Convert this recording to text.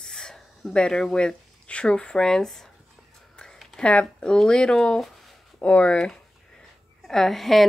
Better with true friends. Have little or a hand.